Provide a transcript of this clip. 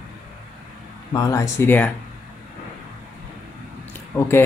Mở lại Cydia. Ok.